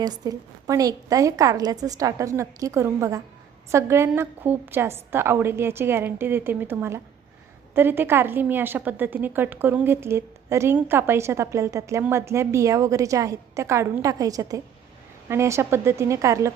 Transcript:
असतील, पण एकदा हे कारल्याचं स्टार्टर नक्की करून बघा, सगळ्यांना खूप जास्त आवडेल याची गॅरंटी देते मी तुम्हाला. तर इथे कारली मी अशा पद्धतीने कट करून घेतली आहेत. रिंग कापायच्यात आपल्याला, त्यातल्या मधल्या बिया वगैरे ज्या आहेत त्या काढून टाकायच्या ते, आणि अशा पद्धतीने कारलं.